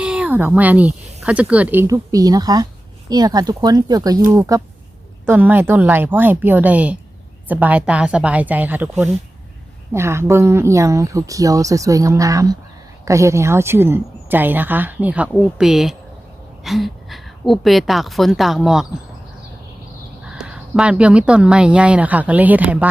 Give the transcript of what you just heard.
วดอกไม้อันนี้เขาจะเกิดเองทุกปีนะคะ นี่แหละค่ะทุกคนเปียวก็อยู่กับ ต้นไม้ต้นไหลเพราะให้เปียวได้ สบายตาสบายใจค่ะทุกคน นะคะเบิ่งเอียงเขียวๆสวยๆงามๆ ก็เฮ็ดให้เฮาชื่นใจนะคะ นี่ค่ะ อูเป อูเปตากฝนตากหมอก บ้านเปียวมีต้นไม้ใหญ่นะคะ ก็เลยเฮ็ดให้บ้าน